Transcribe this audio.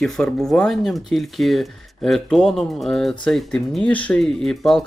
Фарбуванням, тільки тоном цей темніший і палка.